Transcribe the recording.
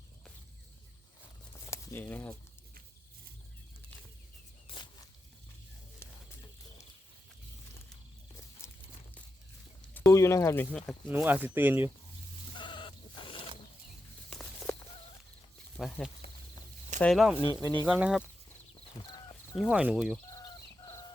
นี่นะครับ ดูอยู่นะครับนี่หนูอาจสิตื่นอยู่ ไป ใส่รอบนี้ไปนี้ก่อนนะครับ มีห้อยหนูอยู่